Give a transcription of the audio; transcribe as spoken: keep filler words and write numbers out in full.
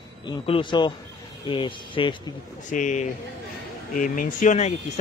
Incluso eh, se, se eh, menciona que quizás